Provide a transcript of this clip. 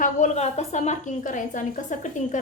हा गोल गळा कसा मार्किंग करायचा आणि कसा कटिंग.